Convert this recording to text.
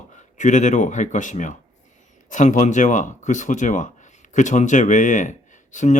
규례대로 할 것이며 상번제와 그 소제와 그 전제 외에